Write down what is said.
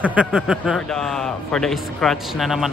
For the scratch na naman.